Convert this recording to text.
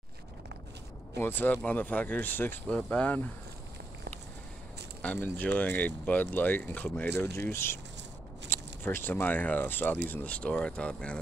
What's up, motherfuckers? 6 Foot Ben. I'm enjoying a Bud Light and Clamato juice. First time I saw these in the store, I thought, man,